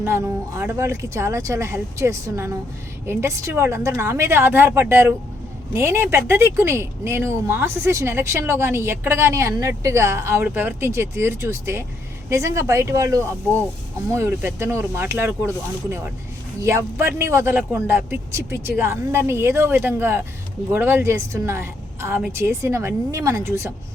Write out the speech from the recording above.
ఉన్నాను, ఆడవాళ్ళకి చాలా చాలా హెల్ప్ చేస్తున్నాను, ఇండస్ట్రీ వాళ్ళందరూ నా మీద ఆధారపడ్డారు, నేనే పెద్ద దిక్కుని, నేను మా అసోసియేషన్ ఎలక్షన్లో కానీ ఎక్కడ కానీ అన్నట్టుగా ఆవిడ ప్రవర్తించే తీరు చూస్తే నిజంగా బయట వాళ్ళు అబ్బో అమ్మో ఈవిడ పెద్ద నోరు మాట్లాడకూడదు అనుకునేవాడు. ఎవరిని వదలకుండా పిచ్చి పిచ్చిగా అందరినీ ఏదో విధంగా గొడవలు చేస్తున్న ఆమె చేసినవన్నీ మనం చూసాం.